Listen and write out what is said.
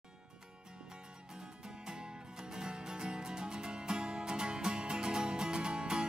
(no speech)